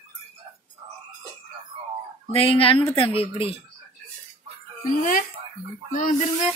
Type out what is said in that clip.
இந்த எங்க அன்பு தம்பி இப்படி அன்பு திரும்ப.